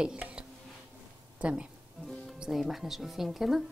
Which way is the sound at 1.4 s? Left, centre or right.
Centre.